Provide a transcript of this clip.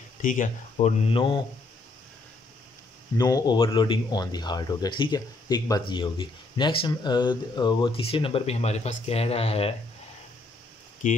ठीक है, और no overloading on the heart हो गया, ठीक है। एक बात ये होगी। नेक्स्ट हम वो तीसरे नंबर पे हमारे पास कह रहा है कि।